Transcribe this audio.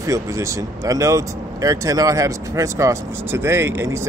Position. I know Erik Ten Hag had his press conference today, and he said